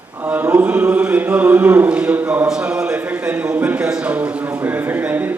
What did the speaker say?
రోజులు రోజులు ఎన్నో రోజులు ఈ యొక్క వర్షాల వల్ల ఎఫెక్ట్ అయింది, open cast effect అయింది.